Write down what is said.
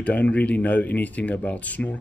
Don't really know anything about snorkeling.